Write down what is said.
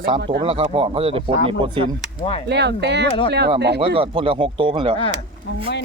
สามตัวมันแล้วครับพ่อ เขาจะได้ปลดหนี้ปลดสิน แล้วแต่ แล้วแต่ มองไว้ก่อน พ้นแล้วหกตัวพ้นแล้ว มองไว้